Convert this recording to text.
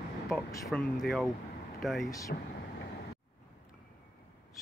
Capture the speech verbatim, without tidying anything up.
Box from the old days.